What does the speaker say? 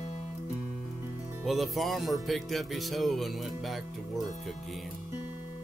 Well, the farmer picked up his hoe and went back to work again.